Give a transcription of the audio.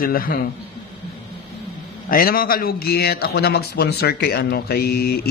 Sila. Ayan na mga kalugit, ako na mag-sponsor kay ano, kay.